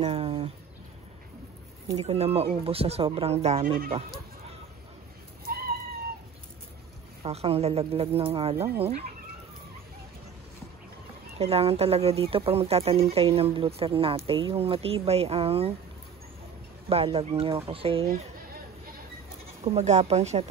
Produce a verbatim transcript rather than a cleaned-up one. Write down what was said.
Na hindi ko na maubos sa sobrang dami ba. Kakang lalaglag na nga lang, oh. Kailangan talaga dito pag magtatanim kayo ng Blue Ternate, yung matibay ang balag nyo kasi gumagapang siya.